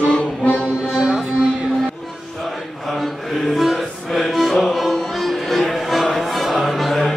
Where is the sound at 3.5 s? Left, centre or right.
Centre.